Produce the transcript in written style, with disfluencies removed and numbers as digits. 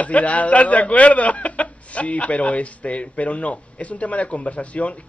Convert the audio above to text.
¿Estás de acuerdo? Sí, pero no, es un tema de conversación.